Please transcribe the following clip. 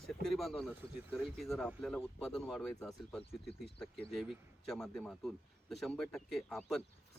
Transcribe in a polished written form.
शेतकरी बांधवांना सूचित करेल की जर आपल्याला उत्पादन वाढवायचं असेल 25 ते 30% जैविकच्या माध्यमातून, तर 100% आपण.